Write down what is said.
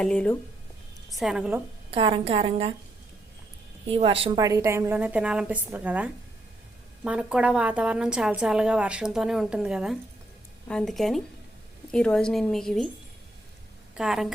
పల్లీలు, శనగలు కారం కారంగా ఈ వర్షం పడే టైంలోనే తినాలనిపిస్తుంది కదా. మనకు కూడా వాతావరణం చాలా చాలాగా వర్షంతోనే ఉంటుంది కదా. అందుకని ఈరోజు నేను మీకు ఇవి కారం.